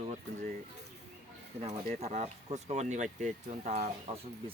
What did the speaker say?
Gottun je hi nang hoide tarar khoj khobor nibatte ecchon, tar osuk bisuk.